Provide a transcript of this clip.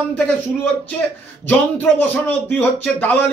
থেকে শুরু হচ্ছে, যন্ত্র বসানো অবধি হচ্ছে দালালি।